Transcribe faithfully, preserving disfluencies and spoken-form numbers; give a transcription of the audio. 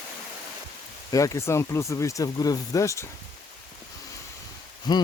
Jakie są plusy wyjścia w górę w deszcz?